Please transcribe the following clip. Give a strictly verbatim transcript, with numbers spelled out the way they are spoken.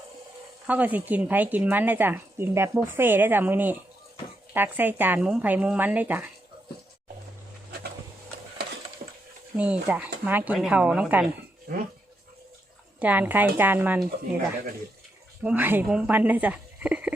เขาก็สิกินไผกินมันเลยจ้ะกินแบบบุฟเฟ่ต์ได้จ้ะมื้อนี้ ตักใส่จานมุ้งไผมุ้งมันเลยจ้ะ นี่จ้ะมากินข้าวน้ำกัน จานไข่จานมันนี่จ้ะ มุ้งไผมุ้งมันเลยจ้ะ